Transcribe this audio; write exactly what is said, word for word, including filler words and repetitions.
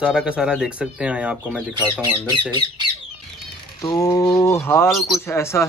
सारा का सारा देख सकते हैं, आपको मैं दिखाता हूँ अंदर से। तो हाल कुछ ऐसा।